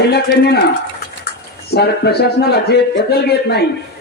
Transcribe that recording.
महिला कन्येनं सर प्रशासनाला जे दखल घेत नाही.